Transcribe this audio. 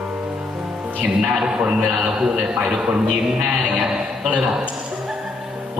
เห็นหน้าทุกคนเวลาเราพูดอะไรไปทุกคนยิ้มให้อะไรเงี้ย ก็เลยแบบ